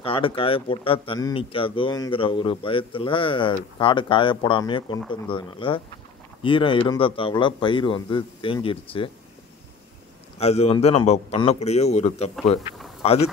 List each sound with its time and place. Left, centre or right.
0.0 s a man's voice: centre
10.4 s a man's voice: left